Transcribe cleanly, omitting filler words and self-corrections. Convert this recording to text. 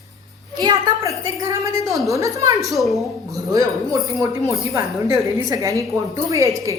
की आता प्रत्येक घरामध्ये दोन दोनच माणसं हो. घरं एवढी मोठी मोठी मोठी बांधून ठेवलेली सगळ्यांनी, कोण 2 BHK.